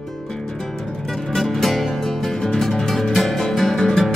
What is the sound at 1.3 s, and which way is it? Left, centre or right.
Music, centre.